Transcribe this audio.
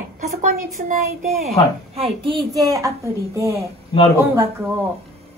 パソコンにつないで、はい、DJ アプリで音楽を。